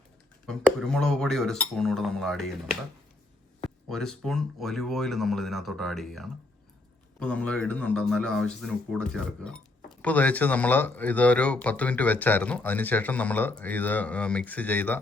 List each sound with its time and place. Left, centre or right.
0.4 s speech: centre
3.8 s speech: centre